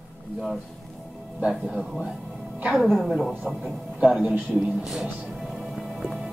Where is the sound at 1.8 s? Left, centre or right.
Centre.